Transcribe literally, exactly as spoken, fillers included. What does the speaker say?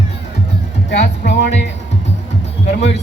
त्याचप्रमाणे कर्मवीर.